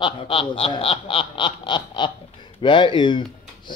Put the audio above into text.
How cool is that? That is